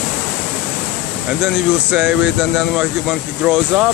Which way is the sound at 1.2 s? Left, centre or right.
Centre.